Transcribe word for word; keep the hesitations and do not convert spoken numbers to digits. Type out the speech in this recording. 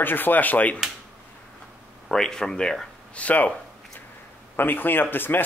Your flashlight right from there. So let me clean up this mess.